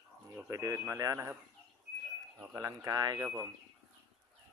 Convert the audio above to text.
นี่ก็ไปเดินมาแล้วนะครับ ออกกำลังกายครับผม